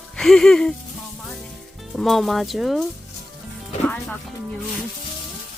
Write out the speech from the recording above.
어마어마하죠? 빨갛군요.